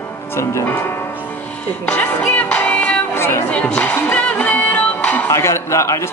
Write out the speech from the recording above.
That's what I'm doing. Just give me a reason, just a little bit. I got that. I just.